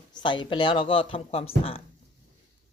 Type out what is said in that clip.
ใส่ไปแล้วเราก็ทำความสะอาด